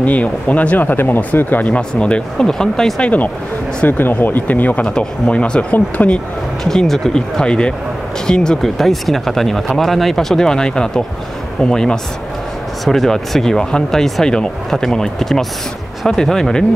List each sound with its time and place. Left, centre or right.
0.0 s speech: left
1.8 s speech: centre
3.0 s speech: left
4.8 s speech: centre
6.6 s speech: centre